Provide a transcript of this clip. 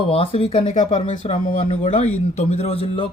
వాసవి కన్యకా పరమేశ్వర అమ్మవారిని కూడా ఈ 9 రోజుల్లో.